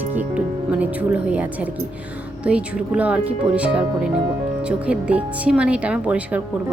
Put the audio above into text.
কি একটু মানে ঝুল হয়ে আছে আর কি। তো এই ঝুলগুলো আর কি পরিষ্কার করে নেব। চোখে দেখছি মানে এটা আমি পরিষ্কার করব।